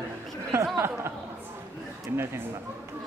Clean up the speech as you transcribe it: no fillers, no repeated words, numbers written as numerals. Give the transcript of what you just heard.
기분 이상하더라고. 옛날 생각나서.